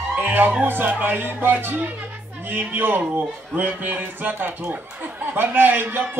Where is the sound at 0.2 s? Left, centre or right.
Right.